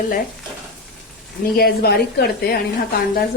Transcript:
आहे. मी गॅस बारीक करते आणि हा कांदा जो